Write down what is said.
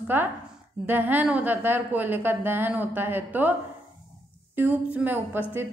उसका दहन हो जाता है और कोयले का दहन होता है तो ट्यूब्स में उपस्थित।